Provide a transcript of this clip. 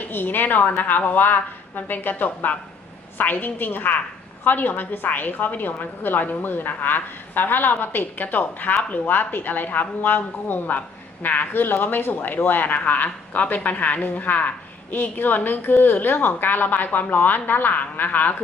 อีแน่นอนนะคะ เพราะว่ามันเป็นกระจกแบบใสจริง ๆ ค่ะ ข้อดีของมันคือใส ข้อไม่ดีของมันก็คือรอยนิ้วมือนะคะ แล้วถ้าเรามาติดกระจกทับหรือว่าติดอะไรทับว่ามันก็คงแบบหนาขึ้นแล้วก็ไม่สวยด้วยนะคะ ก็เป็นปัญหาหนึ่งค่ะ อีกส่วนหนึ่งคือเรื่องของการระบายความร้อนด้านหลังนะคะ